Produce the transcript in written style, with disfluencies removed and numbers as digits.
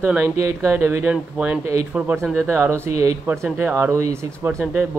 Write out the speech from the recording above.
तो 98 का है, डिविडेंड 0.84% देता है, ROC 8% है, ROE 6% है।